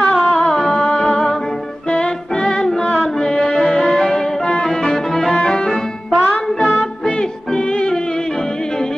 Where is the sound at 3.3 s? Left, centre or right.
Left.